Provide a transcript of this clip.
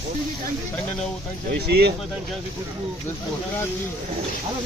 3 9 3 3 86 ખુશ્બુ.